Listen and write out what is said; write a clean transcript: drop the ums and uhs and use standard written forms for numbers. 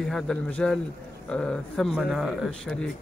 في هذا المجال ثمن الشريك.